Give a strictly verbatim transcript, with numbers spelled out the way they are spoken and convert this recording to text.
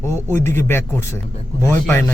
ও ওইদিকে ব্যাক করছে, ভয় পায় না।